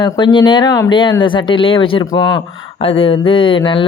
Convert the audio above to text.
கொஞ்ச நேரம் அப்படியே அந்த சட்டியிலேயே வச்சுருப்போம். அது வந்து நல்லா.